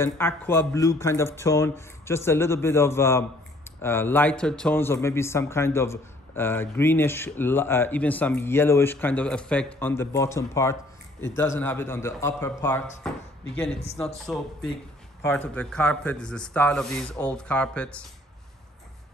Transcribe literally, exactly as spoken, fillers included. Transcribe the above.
An aqua blue kind of tone, just a little bit of um, uh, lighter tones of maybe some kind of uh, greenish, uh, even some yellowish kind of effect on the bottom part. It doesn't have it on the upper part. Again, it's not so big part of the carpet. It's the style of these old carpets.